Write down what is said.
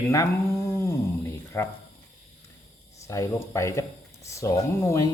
นำนี่ครับ ใส่ลงไปจักสองหน่วย